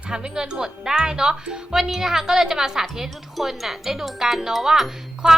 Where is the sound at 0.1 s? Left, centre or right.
Centre.